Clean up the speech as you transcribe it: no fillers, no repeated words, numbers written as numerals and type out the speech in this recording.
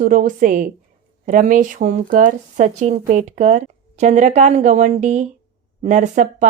Suravase, Ramesh Homkar, Sachin Petkar, Chandrakant Gawandi, Narsappa.